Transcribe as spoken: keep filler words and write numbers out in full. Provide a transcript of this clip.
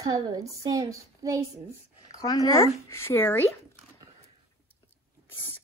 Covered Sam's faces. Connor, Sherry.